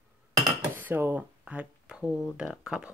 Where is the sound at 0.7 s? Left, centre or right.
Right.